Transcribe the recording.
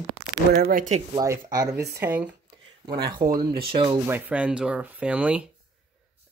Whenever I take life out of his tank, when I hold him to show my friends or family,